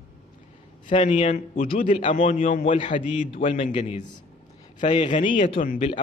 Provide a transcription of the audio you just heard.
ثانيا، وجود الأمونيوم والحديد والمنغنيز، فهي غنية.